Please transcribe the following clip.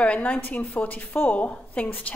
In 1944, things